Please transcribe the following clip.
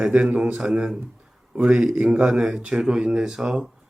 에덴 동산은 우리 인간의 죄로 인해서